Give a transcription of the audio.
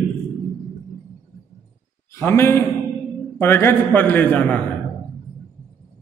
हमें प्रगति पर ले जाना है।